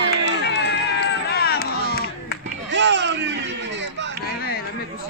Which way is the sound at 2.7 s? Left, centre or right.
Right.